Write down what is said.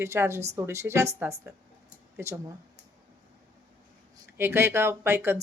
Charges थोडेसे जास्त असतात. त्याच्यामुळं एका एका बायकांचं.